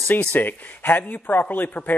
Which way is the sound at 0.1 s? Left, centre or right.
Left.